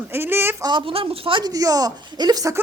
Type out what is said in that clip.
Elif, aa bunlar mutfağa gidiyor. Elif sakın.